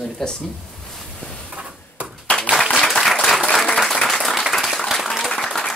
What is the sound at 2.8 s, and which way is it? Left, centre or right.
Applause, centre.